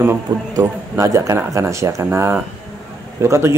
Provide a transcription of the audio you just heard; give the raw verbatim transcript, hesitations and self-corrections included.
Naman pud to, nadya kana kana siya kana. Pero kato.